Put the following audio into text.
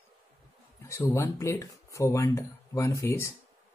So one plate for one phase.